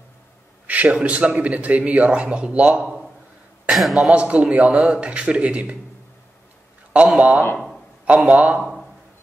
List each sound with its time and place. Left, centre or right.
0.7 s a man's voice: right
2.8 s a man's voice: centre
4.1 s a man's voice: right
6.9 s a man's voice: right
7.5 s a sound: centre
8.3 s a man's voice: right